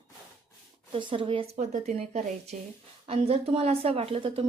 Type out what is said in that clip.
तर सर्व याच पद्धतीने करायचे. आणि जर तुम्हाला असं वाटलं तर तुम्ही